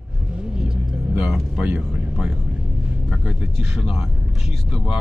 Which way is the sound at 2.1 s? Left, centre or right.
Centre.